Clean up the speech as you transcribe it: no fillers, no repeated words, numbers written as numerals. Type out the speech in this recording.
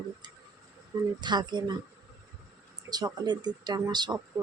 মানে থাকে না। সকালের দিকটা আমার সব।